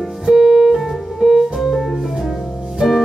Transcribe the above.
(no speech)